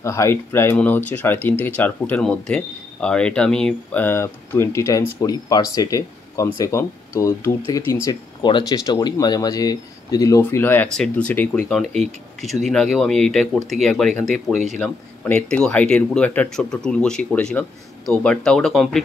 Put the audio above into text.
Height প্রায় মনে হচ্ছে 3.5 থেকে 4 ফুটের মধ্যে। আর এটা আমি 20 টাইমস করি পার সেটে কমসে কম। তো 2 থেকে 3 সেট করার চেষ্টা করি। মাঝে মাঝে যদি লো ফিল হয় এক সেট দু সেটেই করি, কারণ এই কিছুদিন আগেও আমি এইটাই করতে গিয়ে একবার এখান থেকে পড়ে গেছিলাম, মানে এর থেকেও হাইটের উপরেও একটা ছোট্ট টুল বসিয়ে করেছিলাম। তো বাট তাও ওটা কমপ্লিট।